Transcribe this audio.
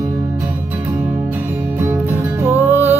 Oh.